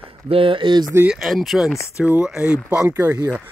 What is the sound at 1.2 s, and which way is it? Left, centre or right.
Speech, centre.